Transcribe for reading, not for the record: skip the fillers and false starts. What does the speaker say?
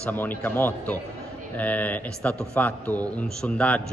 Monica Motto, è stato fatto un sondaggio.